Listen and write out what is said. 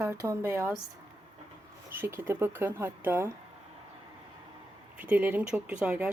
Karton beyaz. Şu şekilde bakın, hatta fidelerim çok güzel.